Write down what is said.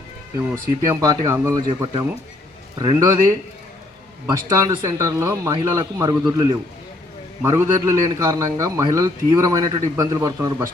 మేము సిపిఎం పార్టీకి ఆందోళన చేపట్టాము. రెండోది, బస్టాండ్ సెంటర్లో మహిళలకు మరుగుదొడ్లు లేవు. మరుగుదొడ్లు లేని కారణంగా మహిళలు తీవ్రమైనటువంటి ఇబ్బందులు పడుతున్నారు. బస్.